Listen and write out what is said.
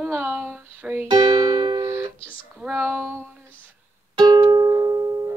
Love for you just grows.